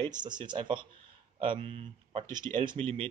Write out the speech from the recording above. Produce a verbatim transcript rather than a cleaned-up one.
Dass sie jetzt einfach ähm, praktisch die elf Millimeter.